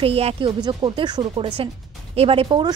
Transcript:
সেই একই অভিযোগ করতে শুরু করেছেন। এবারে পৌর।